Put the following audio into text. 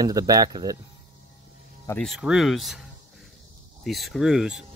Into the back of it. Now these screws